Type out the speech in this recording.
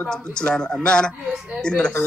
Puntland oo ammaana in madaxweyne.